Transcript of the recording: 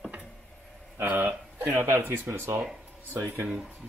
You know, about a teaspoon of salt. So you can